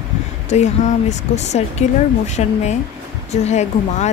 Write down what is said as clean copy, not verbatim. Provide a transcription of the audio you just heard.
तो यहाँ हम इसको सर्कुलर मोशन में जो है घुमा।